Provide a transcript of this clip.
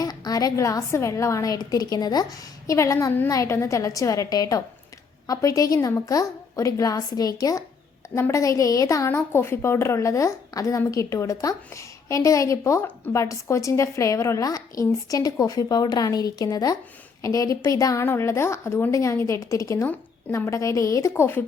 അര ഗ്ലാസ് വെള്ളമാണ് എടുത്തിരിക്കുന്നത്. ഈ വെള്ളം നന്നായിട്ടൊന്ന് തിളച്ച് വരട്ടെ കേട്ടോ. അപ്പോഴത്തേക്കും നമുക്ക് ഒരു ഗ്ലാസ്സിലേക്ക് നമ്മുടെ കയ്യിൽ ഏതാണോ കോഫി പൗഡർ ഉള്ളത് അത് നമുക്ക് ഇട്ട് കൊടുക്കാം. എന്റെ കയ്യിലിപ്പോൾ ബട്ടർ സ്കോച്ചിന്റെ ഫ്ലേവറുള്ള ഇൻസ്റ്റൻറ്റ് കോഫി പൗഡറാണ് ഇരിക്കുന്നത്. എന്റെ കയ്യിലിപ്പോൾ ഇതാണുള്ളത്, അതുകൊണ്ട് ഞാനിത് എടുത്തിരിക്കുന്നു. നമ്മുടെ കയ്യിൽ ഏത് കോഫി